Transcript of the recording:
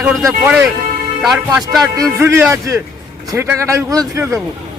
করতে পড়ে, তার 5টা টিউশনই আছে, সেই টাকাটা আমি কোথা থেকে দেবো?